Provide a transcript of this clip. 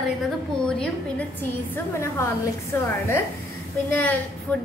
പറയുന്നത് പൂരിയും പിന്നെ ചീസും പിന്നെ ഹോർലിക്സും ആണ്. പിന്നെ ഫുഡ്.